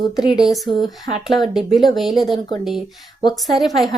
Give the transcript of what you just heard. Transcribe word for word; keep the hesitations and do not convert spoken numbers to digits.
Three days అట్లా డిబ్బీలో వేయలేదనుకోండి, ఒకసారి five.